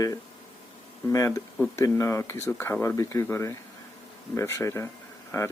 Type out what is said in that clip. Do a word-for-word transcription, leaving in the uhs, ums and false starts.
মেয়াদ উত্তীর্ণ কিছু খাবার বিক্রি করে ব্যবসায়ীরা। আর।